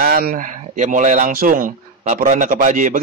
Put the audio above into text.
Ya mulai langsung laporannya ke Pak Haji.